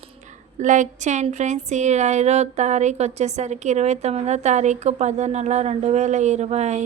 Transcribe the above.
Like చేయండి friends. ఈరోజు తారీఖు వచ్చేసరికి 29వ తారీఖు 10వ నెల 2025.